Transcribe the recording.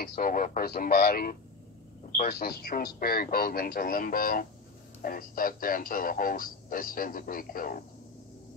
Takes over a person's body, the person's true spirit goes into limbo and is stuck there until the host is physically killed.